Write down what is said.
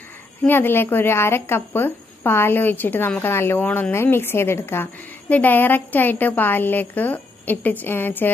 ഇനി അതിലേക്ക് ഒരു അര കപ്പ് പാൽ ഒഴിച്ചിട്ട് നമുക്ക് നല്ലോണം ഒന്ന് മിക്സ് ചെയ്തെടുക്കാം. ഇത് ഡയറക്റ്റായിട്ട് പാലിലേക്ക് ഇട്ട്.